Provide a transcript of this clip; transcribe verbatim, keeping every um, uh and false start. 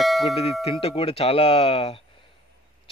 ఇది తింటే కూడా చాలా.